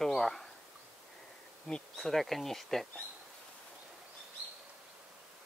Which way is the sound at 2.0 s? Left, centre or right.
Centre.